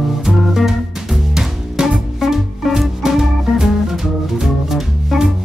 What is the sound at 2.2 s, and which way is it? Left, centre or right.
Music, centre.